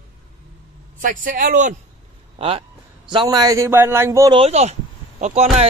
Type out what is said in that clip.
Sạch sẽ luôn. Đấy. Dòng này thì bền lành vô đối rồi. Và con này.